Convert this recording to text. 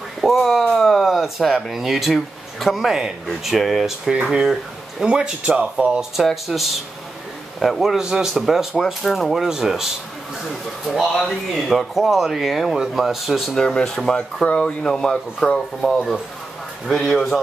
What's happening, YouTube? Commander JSP here in Wichita Falls, Texas. What is this, the Best Western, or what is this? This is the Quality Inn. The Quality Inn with my assistant there, Mr. Mike Crow. You know Michael Crow from all the videos on